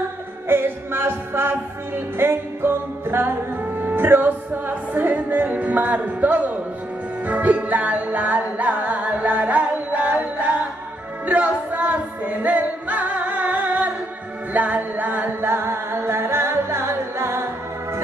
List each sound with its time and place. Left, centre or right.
0.5 s music: right
11.2 s music: right
15.4 s music: right